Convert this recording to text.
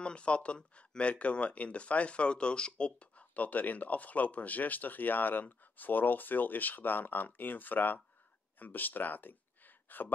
Samenvatten merken we in de vijf foto's op dat er in de afgelopen 60 jaren vooral veel is gedaan aan infra en bestrating.